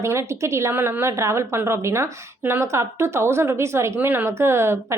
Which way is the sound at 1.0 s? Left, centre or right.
Right.